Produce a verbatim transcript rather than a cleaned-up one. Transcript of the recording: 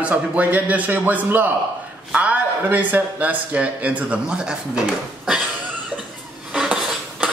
Help your boy get this, show your boy some love. Alright, let me say, let's get into the mother effing video.